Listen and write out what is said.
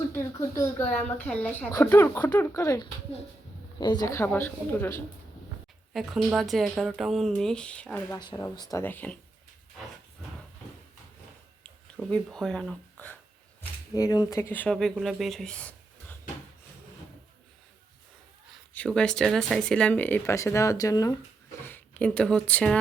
খুটুর খুটুর করে আমার খেলনার সাথে। খুটুর খুটুর করে। এই যে খাবার দূরের। এখন বাজে 11:19, আর বাসার অবস্থা দেখেন খুবই ভয়ানক। এই রুম থেকে সব এগুলো বের হয়েছে। সুগার চাইছিলাম এই পাশে দেওয়ার জন্য, কিন্তু হচ্ছে না।